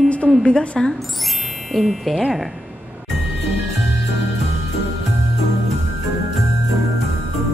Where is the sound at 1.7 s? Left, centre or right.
Centre.